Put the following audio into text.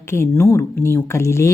100 ನೀವು ಕಲೀಲೇ.